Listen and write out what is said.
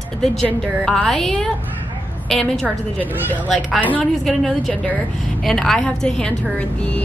The gender. I am in charge of the gender reveal. Like, I'm the one who's gonna know the gender, and I have to hand her the